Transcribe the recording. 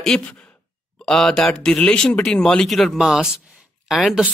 If that the relation between molecular mass and the